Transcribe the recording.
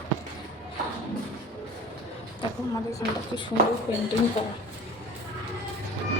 দেখো আমাদের এখানটা কি সুন্দর পেন্টিং করা।